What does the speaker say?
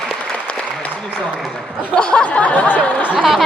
정말 신입사원 대장.